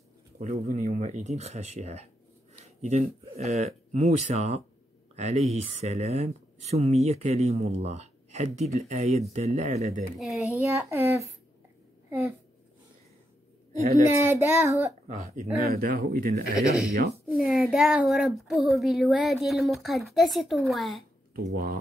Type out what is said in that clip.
قلوب يومئذ خاشعة. إذن موسى عليه السلام سمي كليم الله، حدد الآية الدالة على ذلك. هي إذ ناداه. إذ ناداه. إذن الآية هي ناداه ربه بالوادي المقدس طوى. طوى.